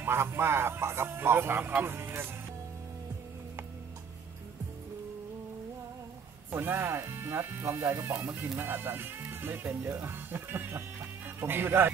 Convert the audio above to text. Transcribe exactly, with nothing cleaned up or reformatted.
มาม่าปลากระป๋อง สามคำ หัวหน้างัดลำไยกระป๋องมากินนะอาจจะไม่เป็นเยอะ ผมอยู่ได้